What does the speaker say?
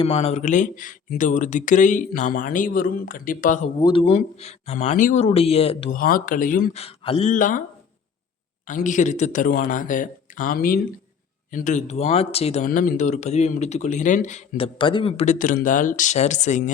மாணவர்களே, இந்த ஒரு திக்ரை நாம் அனைவரும் கண்டிப்பாக ஓதுவோம். நாம் அனைவருடைய துஆக்களையும் அல்லாஹ் அங்கீகரித்து தருவானாக. ஆமீன் என்று துஆ செய்த வண்ணம் இந்த ஒரு பதிவை முடித்துக்கொள்கிறேன். இந்த பதிவு பிடித்திருந்தால் ஷேர் செய்யுங்க.